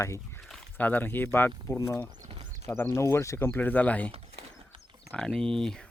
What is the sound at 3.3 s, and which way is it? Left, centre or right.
Speech, left.